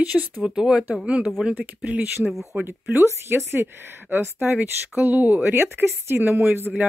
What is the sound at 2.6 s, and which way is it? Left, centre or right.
Speech, right.